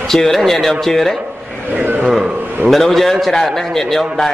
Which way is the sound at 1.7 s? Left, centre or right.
Right.